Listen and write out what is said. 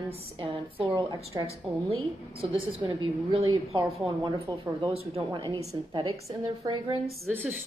And floral extracts only. So this is going to be really powerful and wonderful for those who don't want any synthetics in their fragrance. This is